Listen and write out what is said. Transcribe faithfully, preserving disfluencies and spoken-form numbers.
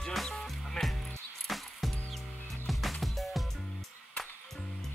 Amen.